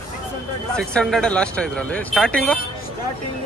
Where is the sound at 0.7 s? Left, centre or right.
Centre.